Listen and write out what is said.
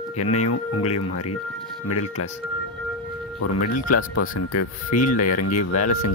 என்னையும் உங்களையும் மாதிரி மிடில் கிளாஸ். ஒரு மிடில் கிளாஸ் பர்சனுக்கு ஃபீல்டில் இறங்கி வேலை செஞ்ச.